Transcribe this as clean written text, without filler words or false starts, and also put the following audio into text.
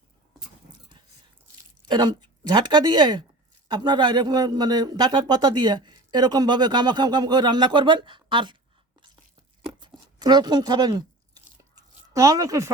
এরকম ঝাটকা দিয়ে আপনারা এরকম মানে ডাঁটার পাতা দিয়ে এরকমভাবে গামা খাম গামা করে রান্না করবেন আর এরকম খাবেন। অনেক।